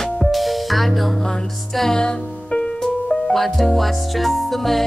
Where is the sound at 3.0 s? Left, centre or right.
Centre.